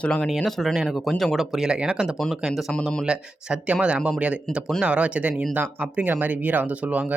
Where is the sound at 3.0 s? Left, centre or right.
Centre.